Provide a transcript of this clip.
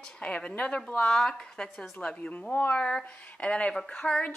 I have another block that says love you more. And then I have a card.